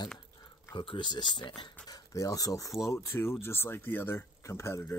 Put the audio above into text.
Hook resistant. They also float too, just like the other competitors.